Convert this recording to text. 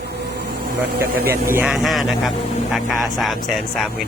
รถจดทะเบียนปี 55 นะครับ ราคา